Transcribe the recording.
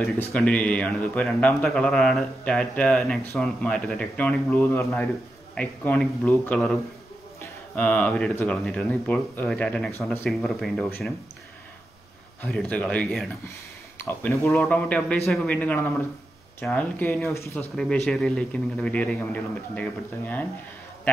Discontinue ചെയ്യുകയാണ്. ഇതിപ്പോൾ രണ്ടാമത്തെ കളറാണ് ടാറ്റ നെക്സോൺ മാറ്റുന്നത്. ടെക്ടോണിക് ബ്ലൂ എന്ന് പറഞ്ഞ ഒരു ഐക്കോണിക് ബ്ലൂ കളറും അവരെടുത്ത് കളഞ്ഞിരുന്നു. ഇപ്പോൾ ടാറ്റ നെക്സോണിന്റെ സിൽവർ പെയിൻറ്റ് ഓപ്ഷനും അവരെടുത്ത് കളയുകയാണ്. അപ്പോൾ പിന്നെ കൂടുതൽ ഓട്ടോമാറ്റിക് അപ്ഡേറ്റ്സൊക്കെ വീണ്ടും കാണാം. നമ്മുടെ channel KNU option subscribe ചെയ്യുക, ഷെയർ ചെയ്യുക, നിങ്ങളുടെ വലിയ കമൻറ്റുകളും മറ്റും രേഖപ്പെടുത്തുക. ഞാൻ.